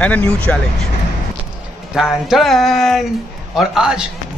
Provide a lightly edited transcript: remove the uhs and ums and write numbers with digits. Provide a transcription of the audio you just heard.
And a new challenge. और आज।